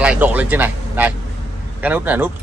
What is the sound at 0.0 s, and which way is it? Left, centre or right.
Speech, centre.